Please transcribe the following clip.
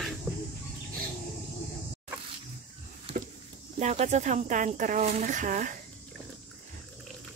ดาวก็จะทำการกรองนะคะ